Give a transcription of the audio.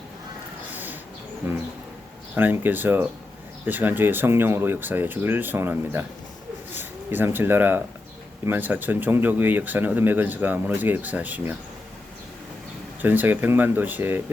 하나님께서 이 시간 주의 성령으로 역사해 주기를 소원합니다. 237 나라 24,000 종족 위의 역사는 어둠의 권세가 무너지게 역사하시며 전 세계 100만 도시의.